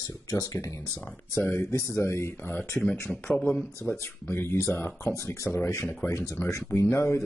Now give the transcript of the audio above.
So just getting inside. So this is a two-dimensional problem. So we're going to use our constant acceleration equations of motion. We know that